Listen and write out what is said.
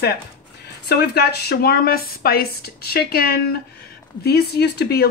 Sip. So we've got shawarma spiced chicken. These used to be a